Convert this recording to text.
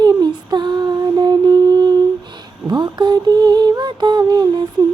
ప్రేమిస్తానని ఒక దేవత వెలసి.